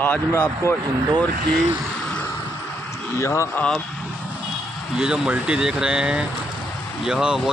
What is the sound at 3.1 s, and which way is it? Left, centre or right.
Speech, left.